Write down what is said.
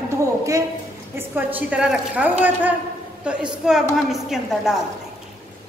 धो के इसको अच्छी तरह रखा हुआ था, तो इसको अब हम इसके अंदर डाल देंगे।